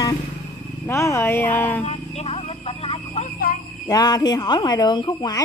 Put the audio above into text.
Đó rồi. Dạ thì hỏi ngoài đường khúc ngoại.